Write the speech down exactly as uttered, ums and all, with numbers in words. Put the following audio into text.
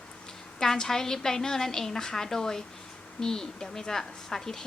การใช้ lip liner นั่นเองนะคะ โดย นี่เดี๋ยวเมย์จะสาธิตให้